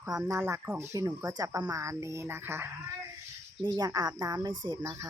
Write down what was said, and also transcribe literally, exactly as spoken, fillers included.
ความน่ารักของพี่หนุ่มก็จะประมาณนี้นะคะ นี่ยังอาบน้ำไม่เสร็จนะคะ